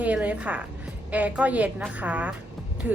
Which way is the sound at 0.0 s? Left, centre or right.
Centre.